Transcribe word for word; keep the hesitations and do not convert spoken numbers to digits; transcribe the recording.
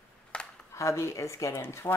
Hubby is getting twenty.